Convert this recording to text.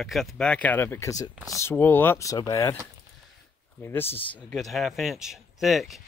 I cut the back out of it because it swole up so bad. I mean, this is a good half inch thick.